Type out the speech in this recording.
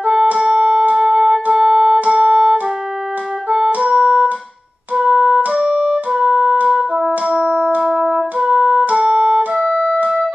(no speech)